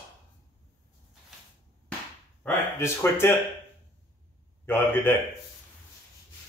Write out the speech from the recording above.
All right, just a quick tip. Y'all have a good day.